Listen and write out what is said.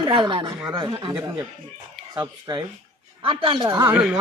రాదు నాన్న. చెప్తాను, చెప్పు. సబ్స్క్రైబ్. అట్లా రాదు.